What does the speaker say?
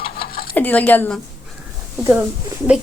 Hadi lan gel lan. Bakalım.